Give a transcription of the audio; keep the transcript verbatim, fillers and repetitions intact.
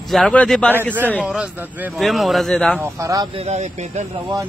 جارګله دې باره کې څه؟ دویمه ورځ ده، دویمه ورځ ده. او خراب دی، دا پیدل روان.